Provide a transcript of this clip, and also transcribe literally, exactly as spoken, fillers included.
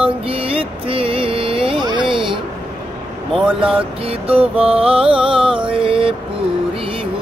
मांगी थी, मौला की दुआएं पूरी।